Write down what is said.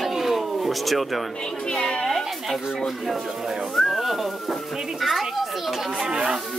What's Jill doing? Thank you. Everyone. Maybe just take the.